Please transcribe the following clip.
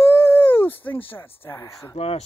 Woo! Slingshot style. The glass.